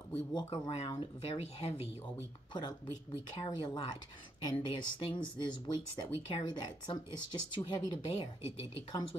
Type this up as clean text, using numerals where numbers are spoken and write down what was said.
We walk around very heavy, or we carry a lot, and there's weights that we carry that it's just too heavy to bear. It comes with